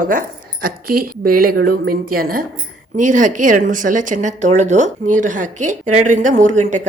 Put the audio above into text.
ಇವಾಗ ಅಕ್ಕಿ, ಬೇಳೆಗಳು, ಮೆಂತ್ಯನ ನೀರು ಹಾಕಿ 2-3 ಸಲ ಚೆನ್ನಾಗಿ ತೊಳೆದು ನೀರು ಹಾಕಿ 2ರಿಂದ 3 ಗಂಟೆ.